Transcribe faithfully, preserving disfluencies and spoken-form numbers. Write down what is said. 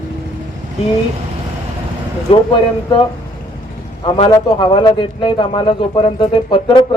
की जोपर्यंत आम्हाला तो हवाला देत नाहीत, आम्हाला जोपर्यंत ते पत्र.